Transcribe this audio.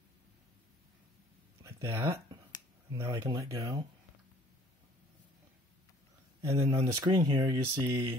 Like that. And now I can let go. And then on the screen here, you see